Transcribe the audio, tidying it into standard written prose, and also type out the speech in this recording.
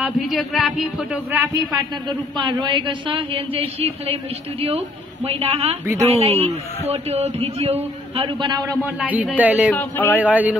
Videography photography पार्टनरको रूपमा रहेको छ एनजेसी फिल्म स्टुडियो मैनाहा। फोटो भिडियोहरू बनाउन मन लागिरहेको छ। अगाडि गराइदिनु।